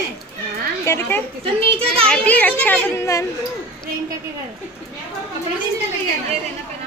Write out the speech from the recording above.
क्या लिखा है? तो नीचे हैप्पी रक्षाबंधन। प्रियंका के घर।